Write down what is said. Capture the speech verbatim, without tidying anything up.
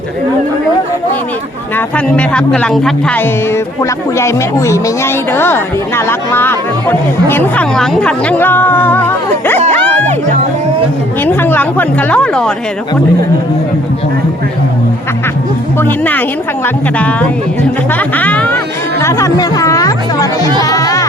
นี่นี่นะท่านแม่ทัพกำลังทักทายผู้รักผู้ใหญ่แม่อุ่ยแม่ใหญ่เด้อนี่น่ารักมากนะทุกคนเห็นข้างหลังท่านยังรอ เห็นข้างหลังคนก็ล่อหล่อแท้ทุกคน บ่เห็นหน้าเห็นข้างหลังก็ได้ นะท่านแม่ทัพสวัสดีค่ะ